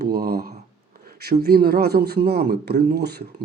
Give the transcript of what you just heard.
Блага, щоб він разом з нами приносив.